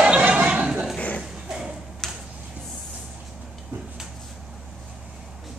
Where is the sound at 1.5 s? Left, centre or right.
Centre.